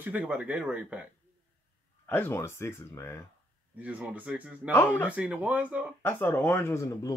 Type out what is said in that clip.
What you think about the Gatorade pack? I just want the sixes, man. You just want the sixes? No, you seen the ones though? I saw the orange ones and the blue.